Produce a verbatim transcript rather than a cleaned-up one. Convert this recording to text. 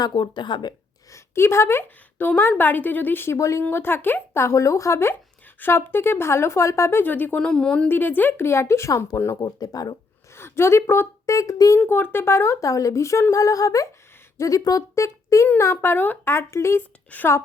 করতে হবে। কিভাবে? তোমার বাড়িতে যদি শিবলিঙ্গ থাকে তাহলেও হবে। সবথেকে ভালো ফল পাবে যদি কোনো মন্দিরে যে ক্রিয়াটি সম্পন্ন করতে পারো। যদি প্রত্যেক দিন করতে পারো তাহলে ভীষণ ভালো হবে। যদি প্রত্যেক দিন না পারো, অ্যাটলিস্ট সব।